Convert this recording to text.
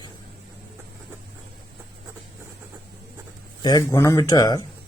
1 ঘনমিটার।